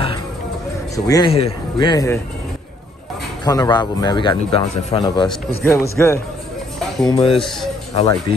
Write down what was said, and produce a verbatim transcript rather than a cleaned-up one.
So we in here, we in here. Upon arrival, man, we got New Balance in front of us. What's good, what's good? Pumas, I like these.